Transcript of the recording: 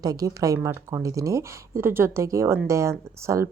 ನೀಟಾಗಿ ಫ್ರೈ ಮಾಡ್ಕೊಂಡಿದ್ದೀನಿ. ಇದ್ರ ಜೊತೆಗೆ ಒಂದೇ ಸ್ವಲ್ಪ.